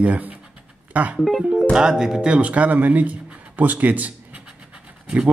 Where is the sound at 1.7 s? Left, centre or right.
Centre; by 4.4 s right.